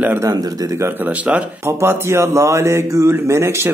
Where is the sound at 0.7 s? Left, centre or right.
Right.